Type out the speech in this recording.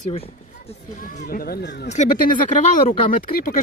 Спасибо. Юля, давай нырнем. Если бы ты не закрывала руками, открой, покажи.